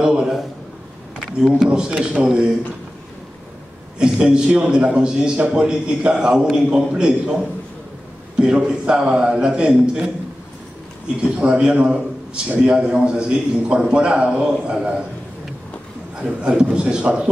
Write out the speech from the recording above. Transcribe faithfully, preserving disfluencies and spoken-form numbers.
De un proceso de extensión de la conciencia política aún incompleto, pero que estaba latente y que todavía no se había, digamos así, incorporado a la, al, al proceso actual.